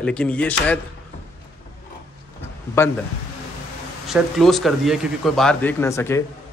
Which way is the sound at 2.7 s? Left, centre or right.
Centre.